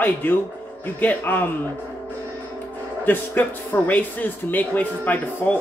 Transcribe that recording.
I do, you get the script for races to make races by default.